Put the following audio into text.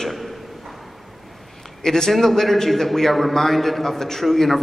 It is in the liturgy that we are reminded of the true universal.